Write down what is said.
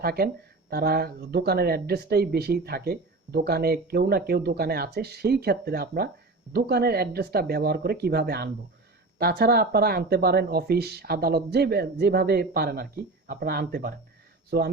থাকেন তারা দোকানের অ্যাড্রেসটাই বেশি থাকে, দোকানে কেউ না কেউ দোকানে আছে, সেই ক্ষেত্রে আমরা দোকানের অ্যাড্রেসটা ব্যবহার করে কিভাবে আনবো। তাছাড়া আপনারা আনতে পারেন অফিস আদালত, যেভাবে পারেন আর কি আপনারা আনতে পারেন। সো আমি